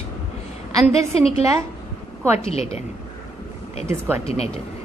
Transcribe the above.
अंदर से निकला cotyledon, that is cotyledon.